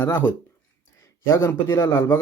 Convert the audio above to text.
आहोत. या गणपतीला लालबाग.